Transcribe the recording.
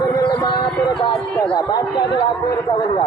মাত্র 5 টাকা, 5 টাকা।